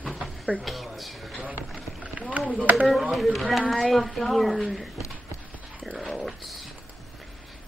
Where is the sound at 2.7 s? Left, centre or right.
Centre.